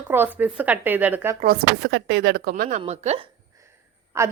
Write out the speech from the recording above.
Cross piece cut ചെയ്തെടുക്കുക. Cross piece cut ചെയ്തെടുക്കുമ്പോൾ നമുക്ക് അത്